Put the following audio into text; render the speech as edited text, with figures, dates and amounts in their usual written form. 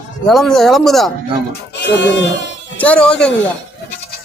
இளம்புதா? ஆமாம். சரி சரிங்க. சரி, ஓகேங்க ஐயா.